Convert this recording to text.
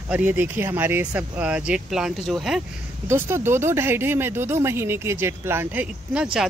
और ये देखिए हमारे सब जेट प्लांट जो है दोस्तों, 2-2 2.5-2.5 में 2-2 महीने के जेट प्लांट है। इतना ज़्यादा।